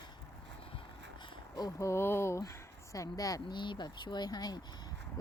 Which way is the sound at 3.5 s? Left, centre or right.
Left.